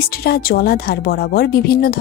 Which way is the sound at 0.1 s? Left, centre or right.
Left.